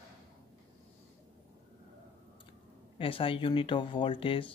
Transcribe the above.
SI unit of voltage.